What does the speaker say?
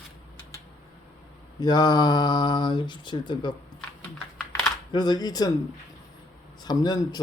야, 67등급. 그래서 2003년.